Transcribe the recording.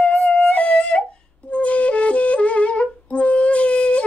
(no speech)